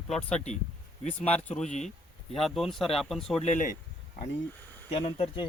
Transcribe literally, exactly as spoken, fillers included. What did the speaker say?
प्लॉटसाठी वीस मार्च रोजी ह्या दोन सऱ्या आपण सोडलेल्या आहेत आणि त्यानंतरचे.